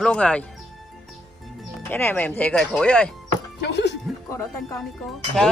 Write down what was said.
Luôn rồi. Cái này mềm thiệt rồi Thủi ơi. Cô đổi tên con đi cô.